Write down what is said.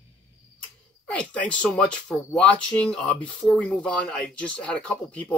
All right, thanks so much for watching. Before we move on, I just had a couple people